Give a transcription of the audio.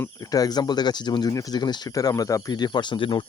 একটা এক্সাম্পল দেখাচ্ছি, যেমন জুনিয়র ফিজিক্যাল ইনস্ট্রাক্টরে আমরা তার পিডিএফ ভার্সন যে নোট।